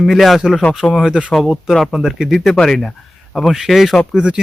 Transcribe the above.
মিলে আসলে সবসময় হয়তো সব উত্তর আপনাদেরকে দিতে পারি না, এবং সেই সব কিছু।